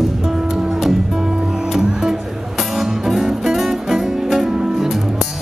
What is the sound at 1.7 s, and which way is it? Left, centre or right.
Music, centre.